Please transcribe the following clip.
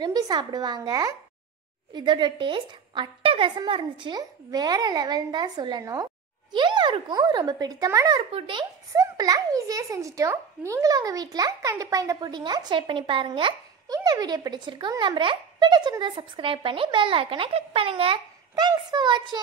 விரும்பி சாப்பிடுவாங்க. இதோட டேஸ்ட் அட்டகாசமாக இருந்துச்சு, வேற லெவல்னு தான் சொல்லணும். எல்லாருக்கும் ரொம்ப பிடித்தமான ஒரு புட்டிங் சிம்பிளாக ஈஸியாக செஞ்சிட்டோம். நீங்களும் உங்கள் வீட்டில் கண்டிப்பாக இந்த புட்டிங்கை ட்ரை பண்ணி பாருங்கள். இந்த வீடியோ பிடிச்சிருக்கும் நம்புறேன். பிடிச்சிருந்தா சப்ஸ்கிரைப் பண்ணி பெல் ஐக்கனை கிளிக் பண்ணுங்கள். Thanks for வாட்சிங்.